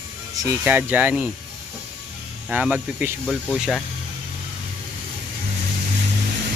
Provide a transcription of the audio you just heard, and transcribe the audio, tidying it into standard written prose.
Si Ka Johnny. Magpi-fishball po siya.